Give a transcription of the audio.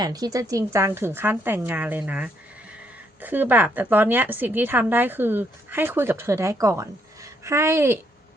นที่จะจริงจังถึงขั้นแต่งงานเลยนะ คือแบบแต่ตอนเนี้ยสิ่งที่ทำได้คือให้คุยกับเธอได้ก่อน ให้